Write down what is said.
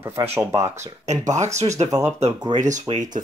Professional boxer. And boxers develop the greatest way to